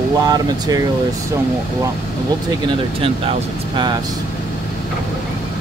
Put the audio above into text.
A lot of material. There's still more, a lot. We'll take another 10 thousandths pass.